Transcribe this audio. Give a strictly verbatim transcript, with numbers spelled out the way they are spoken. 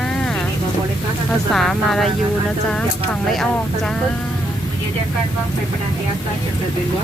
ภาษามาลายูนะจ๊ะ ฟังไม่ออกจ้า Menyediakan ruang simpanan di atas yang lebih luas.